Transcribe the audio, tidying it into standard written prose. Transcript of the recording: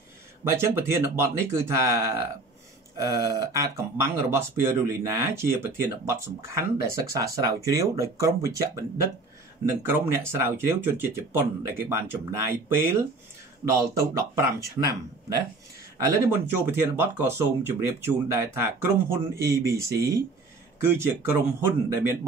បាទអញ្ចឹងប្រធានបទនេះគឺថា អាចកំបាំងរបស់ Spirulina ជាប្រធានបទសំខាន់ដែលសិក្សាស្រាវជ្រាវដោយក្រុមវេជ្ជបណ្ឌិតនិងក្រុមអ្នកស្រាវជ្រាវជនជាតិជប៉ុន ដែលគេបានចំណាយពេលដល់ទៅ15ឆ្នាំណា។ ឥឡូវនេះមុនចូលប្រធានបទ ក៏សូមជម្រាបជូនដែរថា ក្រុមហ៊ុន EBC គឺជាក្រុមហ៊ុនដែលមាន